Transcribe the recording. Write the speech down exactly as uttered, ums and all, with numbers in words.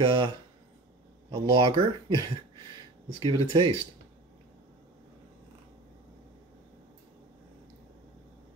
Uh, a lager. Let's give it a taste.